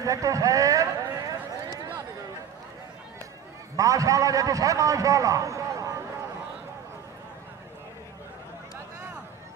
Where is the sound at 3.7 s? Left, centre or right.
Right.